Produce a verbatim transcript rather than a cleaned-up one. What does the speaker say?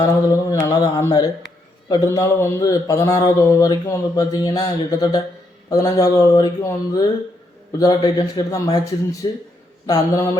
ஆரம்பத்தில் வந்து கொஞ்சம் நல்லா தான் ஆடினார். பட் இருந்தாலும் வந்து பதினாறாவது ஓவர் வரைக்கும் வந்து பார்த்தீங்கன்னா, கிட்டத்தட்ட பதினஞ்சாவது ஓவர் வரைக்கும் வந்து குஜராத் டைட்டன்ஸ் கிட்ட தான் மேட்ச் இருந்துச்சு. பட் அந்த நிலமையில.